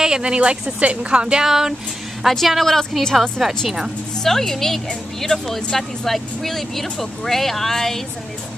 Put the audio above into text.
And then he likes to sit and calm down. Gianna, what else can you tell us about Chino? So unique and beautiful. He's got these like really beautiful gray eyes and these